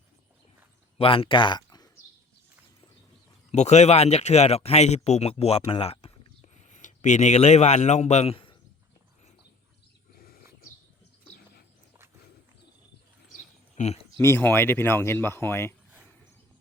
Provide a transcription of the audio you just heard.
หว่านกล้า บ่เคยหว่านจักเทื่อดอก ไฮ่ที่ปลูกหมากบวบมันล่ะ ปีนี้ก็เลยหว่านลองเบิ่ง มีหอยเด้อพี่น้อง เห็นบ่หอย